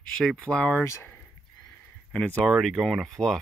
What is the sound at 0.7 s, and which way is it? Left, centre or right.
Speech, left.